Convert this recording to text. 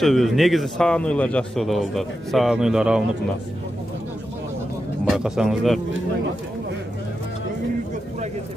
Өзү негизи саан уйлар жакшы соода болуп атат. Саан уйлар алынып, мына байкасаңыздар.